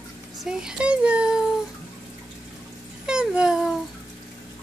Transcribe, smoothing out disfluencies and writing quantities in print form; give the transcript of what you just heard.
Say hello. Hello.